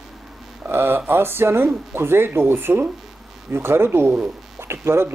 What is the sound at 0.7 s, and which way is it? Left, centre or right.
Speech, right.